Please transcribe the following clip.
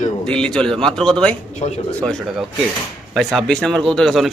দিল্লি চলে যাবে। মাত্র কত ভাই? 600 টাকা। 600 টাকা। ওকে ভাই, 26 নম্বর কবুতর কাছে অনেক।